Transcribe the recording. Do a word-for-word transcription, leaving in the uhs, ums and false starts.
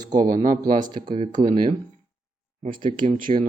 На пластикові клини. Ось таким чином.